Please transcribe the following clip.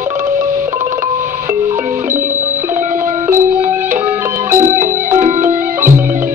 (no speech)